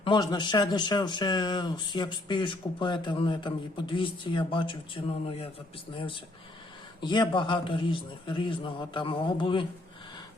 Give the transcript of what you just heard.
Можна ще дешевше, як спієш купити, вони там і по 200, я бачив ціну, ну я запізнився. Є багато різного там обуві.